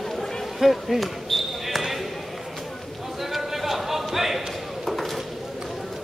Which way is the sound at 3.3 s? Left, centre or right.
Centre.